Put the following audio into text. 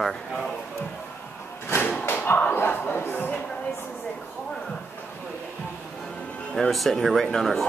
Now we're sitting here waiting on our